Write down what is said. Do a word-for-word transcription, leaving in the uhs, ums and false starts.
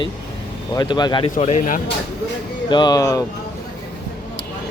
হয়তো বা গাড়ি চড়েই না। তো।